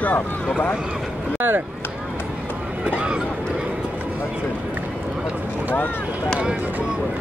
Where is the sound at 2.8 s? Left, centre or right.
Right.